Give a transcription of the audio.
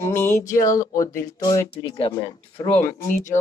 Medial or deltoid ligament. From medial